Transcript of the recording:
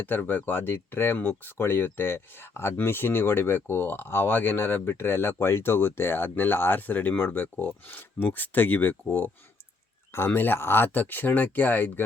ತರಬೇಕು. ಅದಿಟ್ಟರೆ ಮುಗ್ಸ್ ಕೊಳೆಯುತ್ತೆ. ಅದು ಮಿಷಿನಿಗೆ ಹೊಡಿಬೇಕು. ಆವಾಗ ಏನಾರು ಬಿಟ್ಟರೆ ಎಲ್ಲ ಕೊಳ್ತೋಗುತ್ತೆ. ಅದನ್ನೆಲ್ಲ ಆರಿಸಿ ರೆಡಿ ಮಾಡಬೇಕು, ಮುಗ್ಸ್ ತೆಗಿಬೇಕು. ಆಮೇಲೆ ಆ ತಕ್ಷಣಕ್ಕೆ 5.